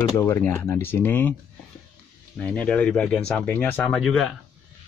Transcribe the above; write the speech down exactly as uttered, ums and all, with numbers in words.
Blowernya. Nah, di sini. Nah, ini adalah di bagian sampingnya sama juga.